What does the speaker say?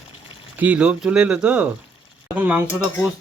কি লোভ চলে এলো তো? এখন মাংসটা।